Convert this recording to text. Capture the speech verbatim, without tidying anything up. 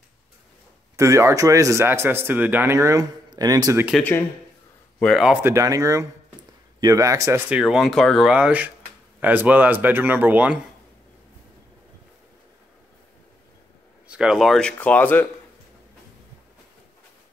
Through the archways is access to the dining room and into the kitchen, where off the dining room you have access to your one-car garage as well as bedroom number one. It's got a large closet.